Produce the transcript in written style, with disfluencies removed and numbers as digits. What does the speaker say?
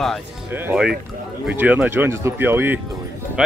Oi, o Indiana Jones do Piauí.